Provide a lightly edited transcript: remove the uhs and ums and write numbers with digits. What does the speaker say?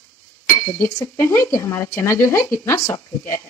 तो देख सकते हैं कि हमारा चना जो है कितना सॉफ्ट हो गया है।